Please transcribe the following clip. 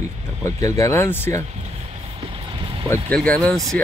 Cualquier ganancia.